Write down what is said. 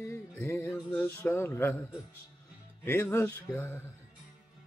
In the sunrise, in the sky.